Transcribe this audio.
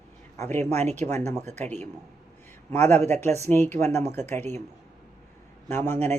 അവരെ മാനിക്കുവാൻ നമുക്ക് കഴിയുമോ? മാതാപിതാക്കളെ സ്നേഹിക്കുവാൻ നമുക്ക് കഴിയുമോ? നാം അങ്ങനെ